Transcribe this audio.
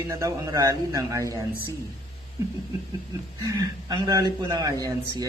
Na daw ang rally ng INC. Ang rally po ng INC.